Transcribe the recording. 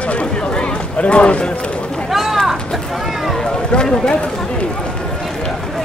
I didn't know there was.